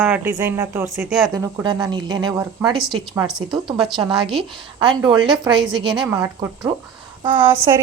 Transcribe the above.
ಡಿಸೈನ್ನ ತೋರಿಸಿದ್ದೆ, ಅದನ್ನು ಕೂಡ ನಾನು ಇಲ್ಲೇ ವರ್ಕ್ ಮಾಡಿ ಸ್ಟಿಚ್ ಮಾಡಿಸಿದ್ದು. ತುಂಬ ಚೆನ್ನಾಗಿ ಆ್ಯಂಡ್ ಒಳ್ಳೆ ಪ್ರೈಸಿಗೆ ಮಾಡಿಕೊಟ್ರು. ಸರಿ.